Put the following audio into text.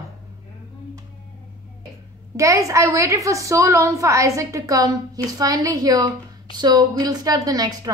Guys, I waited for so long for Isaac to come. He's finally here. So we'll start the next round.